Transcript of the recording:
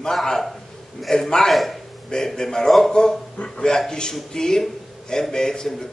אל-מער במרוקו, והקישוטים הם בעצם.